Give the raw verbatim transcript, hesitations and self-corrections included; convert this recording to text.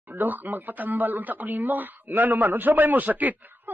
Dok, magpatambal unta ko nimo. Ngano man, unsa may mo sakit?